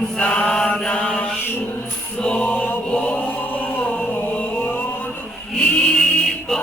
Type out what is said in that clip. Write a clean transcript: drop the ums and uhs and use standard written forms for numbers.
За нашу свободу і.